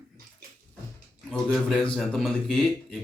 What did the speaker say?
Okay friends, ఎంతమందికి?